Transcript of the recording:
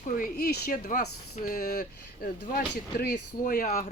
І ще два чи три слоя.